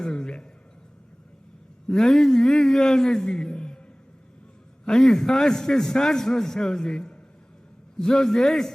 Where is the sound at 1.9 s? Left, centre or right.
Centre.